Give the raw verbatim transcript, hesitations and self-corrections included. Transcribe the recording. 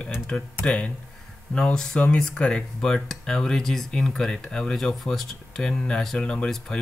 Enter ten. Now sum is correct, but average is incorrect. Average of first ten natural number is five.